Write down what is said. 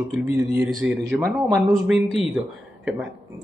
Sotto il video di ieri sera dice: ma no, ma hanno smentito. Cioè, ma